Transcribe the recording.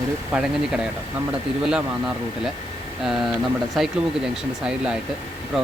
ഒരു പഴങ്കഞ്ഞിക്കട കേട്ടോ. നമ്മുടെ തിരുവല്ല മാന്നാർ റൂട്ടിൽ നമ്മുടെ സൈക്കിൾ ബുക്ക് ജംഗ്ഷന്റെ സൈഡിലായിട്ട്.